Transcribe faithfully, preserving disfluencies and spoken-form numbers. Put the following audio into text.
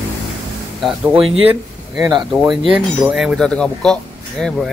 Nak turun enjin, okey, nak turun enjin, Bro M kita tengah buka. Okey, Bro.